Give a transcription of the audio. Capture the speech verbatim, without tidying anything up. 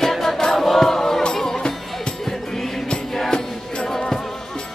Того. Ты меня не ждешь.